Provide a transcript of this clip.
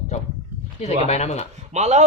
จบ นี่ใส่กี่ใบนะมึงอ่ะ มาแล้ว